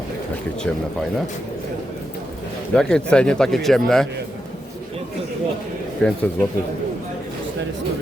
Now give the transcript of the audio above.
Takie ciemne, fajne. W jakiej cenie takie ciemne? 500 zł.